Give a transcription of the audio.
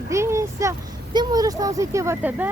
Дивишся, ти можеш там зайти в АТБ.